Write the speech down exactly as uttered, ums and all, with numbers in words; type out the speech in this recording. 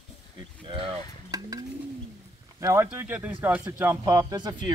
Good girl. Now I do get these guys to jump up. There's a few.